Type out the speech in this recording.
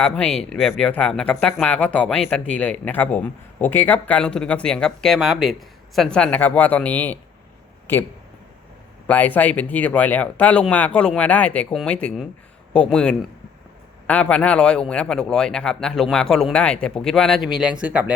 ฟให้แบบเรียลไทม์นะครับทักมาก็ตอบให้ทันทีเลยนะครับผมโอเคครับการลงทุนความเสี่ยงครับแก้มาอัปเดตสั้นๆนะครับ ว่าตอนนี้ เก็บ ปลายไส้เป็นที่เรียบร้อยแล้ว ถ้าลงมาก็ลงมาได้แต่คงไม่ถึง 65,500 65,600นะครับนะลงมาก็ลงได้ แต่ผมคิดว่าน่าจะมีแรงซื้อกลับแล้ว